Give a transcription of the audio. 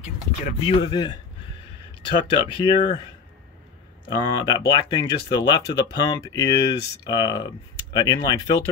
Get a view of it tucked up here. That black thing just to the left of the pump is an inline filter.